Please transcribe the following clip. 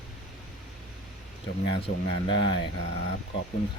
จบงานส่งงานได้ครับ ขอบคุณ